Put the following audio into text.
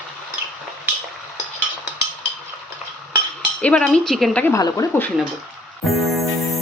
এবার আমি চিকেনটাকে ভালো করে কষে নেব।